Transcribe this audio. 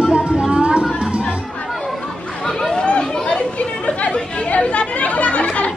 Siap ya.